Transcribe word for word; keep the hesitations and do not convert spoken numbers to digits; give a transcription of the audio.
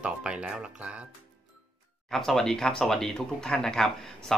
ต่อไปแล้วล่ะครับ ครับสวัสดีครับ สวัสดีทุกๆท่านนะครับส